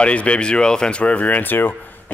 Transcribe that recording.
Baby zoo elephants, wherever you're into.